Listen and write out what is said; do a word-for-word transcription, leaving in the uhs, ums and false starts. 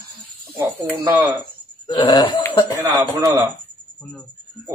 Kok kuno. Kenapa kuno lah? Kuno.